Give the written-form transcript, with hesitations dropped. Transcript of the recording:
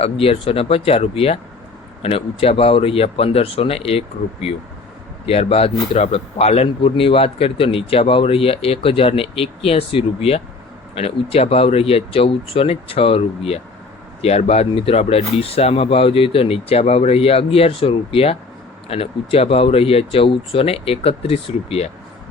1150 રૂપિયા અને ઊંચા ભાવ રહ્યા 1501 રૂપિયો. ત્યારબાદ મિત્રો, આપણે પાલનપુરની વાત કરીએ તો નીચા ભાવ રહ્યા 1081 રૂપિયા અને ઊંચા ભાવ રહ્યા 1406 રૂપિયા. ત્યારબાદ મિત્રો, આપણે ડીસામાં ભાવ જોઈએ તો નીચા ભાવ રહ્યા 1100 રૂપિયા અને ઊંચા ભાવ રહ્યા 1431 રૂપિયા.